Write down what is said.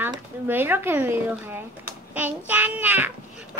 왜 이렇게 위로해? 괜찮아.